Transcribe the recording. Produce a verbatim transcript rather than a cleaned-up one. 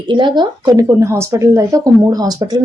ఇలాగా కొన్ని కొన్ని హాస్పిటల్ అయితే ఒక మూడు హాస్పిటల్.